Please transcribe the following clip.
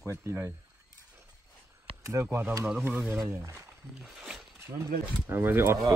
ကွဲးတံၢ်လီၤ, ဒီးကွၢ်တၢ်ပနီၣ်တဟူးတဂဲၤလီၤယဲ, အဝဲသ့ၣ်အီၣ်